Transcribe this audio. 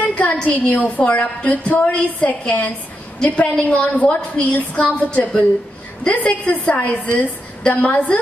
Can continue for up to 30 seconds depending on what feels comfortable. This exercises the muscles.